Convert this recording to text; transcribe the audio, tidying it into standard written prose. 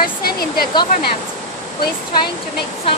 Person in the government who is trying to make some.